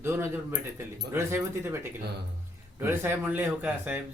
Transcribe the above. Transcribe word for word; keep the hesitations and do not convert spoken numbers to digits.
दोन वाजेपर्यंत बैठक चालली. डोळे साहेब तिथे बैठकीला. हा. डोळे साहेब म्हणले, हो का साहेब.